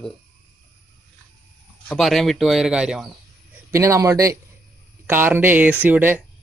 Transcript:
അപ്പോൾ പറയാൻ വിട്ടുപോയൊരു കാര്യമാണ്. പിന്നെ നമ്മളുടെ കാറിന്റെ AC-യുടെ.